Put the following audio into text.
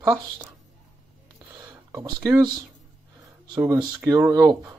Past. Got my skewers, so we're going to skewer it up.